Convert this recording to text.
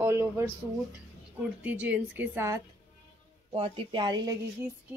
All over suit kurti jeans के साथ बहुत ही प्यारी लगेगी इसकी।